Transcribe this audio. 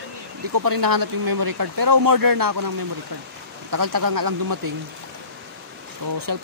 Hindi ko pa rin nahanap yung memory card. Pero umorder na ako ng memory card. Tagal-tagal nga lang dumating. So, self.